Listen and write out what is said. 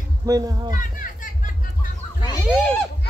Mơi nă hŏ.